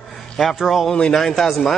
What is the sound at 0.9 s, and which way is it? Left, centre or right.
Speech, centre.